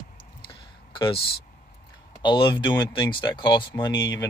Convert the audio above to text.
Because I love doing things that cost money, even